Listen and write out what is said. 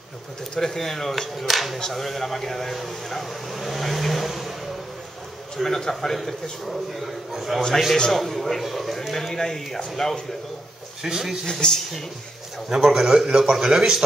Los protectores que vienen en los condensadores de la máquina de aire acondicionado, son menos transparentes que eso. Los hay de eso. En Merlin hay azulados y de todo. Sí. No, porque lo he visto.